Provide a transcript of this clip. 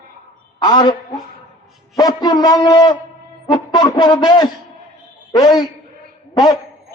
আর পশ্চিমবঙ্গ, উত্তরপ্রদেশ এই।